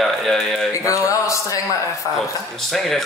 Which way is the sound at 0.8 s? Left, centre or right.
Left.